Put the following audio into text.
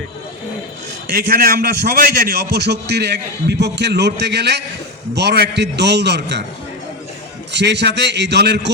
এখানে আমরা সবাই জানি অপশক্তির এক বিপক্ষে লড়তে গেলে বড় একটি দল দরকার, সেই সাথে এই দলের।